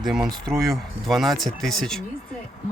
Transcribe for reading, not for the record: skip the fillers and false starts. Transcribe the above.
Демонструю 12 тисяч.